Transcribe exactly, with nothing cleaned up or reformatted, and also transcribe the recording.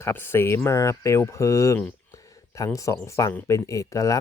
ครับเสมาเปลวเพลิง ทั้งสองฝั่งเป็นเอกลักษณ์